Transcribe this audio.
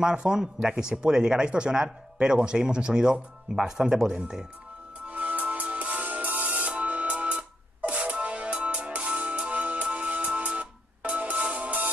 Smartphone, ya que se puede llegar a distorsionar, pero conseguimos un sonido bastante potente.